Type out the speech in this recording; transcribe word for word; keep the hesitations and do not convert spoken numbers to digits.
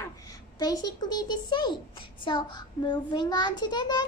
Basically the same. So moving on to the next.